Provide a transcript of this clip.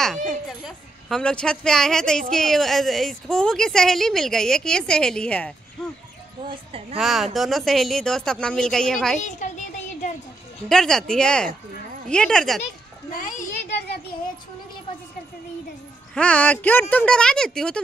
हम लोग छत पे आए हैं तो इसको की सहेली मिल गई है कि ये सहेली है। दोस्त है ना। हाँ, दोनों सहेली दोस्त अपना मिल गई है भाई। कर दिए तो ये डर जाती है। डर जाती है, ये डर जाती नहीं, ये डर जाती है, ये छूने के लिए कोशिश करते थे, ये डर जाती है। हाँ, क्यों तुम डरा देती हो तुम?